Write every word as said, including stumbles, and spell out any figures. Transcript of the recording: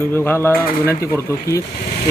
विभागाला विनंती करतो की.